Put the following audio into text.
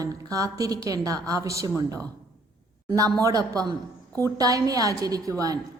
കാത്തിരിക്കേണ്ട ആവശ്യമുണ്ടോ? നമ്മോടൊപ്പം കൂട്ടായ്മ ആചരിക്കുവാൻ.